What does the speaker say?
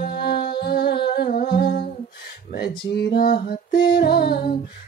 मैं जी रहा तेरा।